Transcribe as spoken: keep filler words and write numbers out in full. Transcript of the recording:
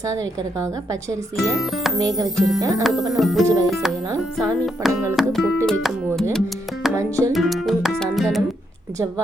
பிரசாதம் வைக்கிறதுக்காக பச்சரிசியை வேக வச்சுருக்கேன். அதுக்கப்புறம் நம்ம பூஜை வேலையை செய்யலாம். சாமி படங்களுக்கு பொட்டு வைக்கும்போது மஞ்சள், சந்தனம், ஜவ்வா.